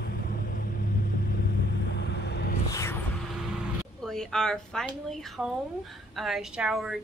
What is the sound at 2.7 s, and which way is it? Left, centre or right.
Music, centre.